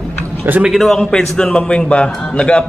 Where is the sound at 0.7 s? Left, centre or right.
Centre.